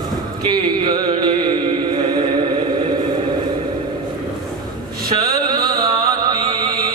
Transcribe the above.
की घड़ी है, शर्म आती।